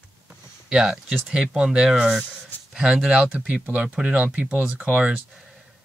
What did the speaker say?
Yeah, just tape one there or hand it out to people or put it on people's cars.